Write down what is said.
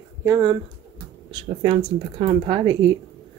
Yum. Should have found some pecan pie to eat.